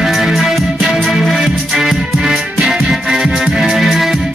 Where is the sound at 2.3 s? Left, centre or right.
Right.